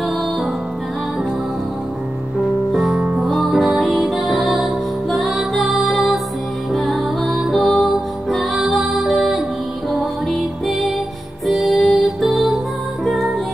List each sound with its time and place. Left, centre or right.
2.7 s music: centre